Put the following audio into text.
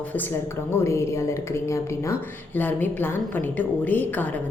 ஆஃபீஸில் இருக்கிறவங்க ஒரே ஏரியாவில் இருக்கிறீங்க அப்படின்னா எல்லாருமே பிளான் பண்ணிவிட்டு ஒரே காரை.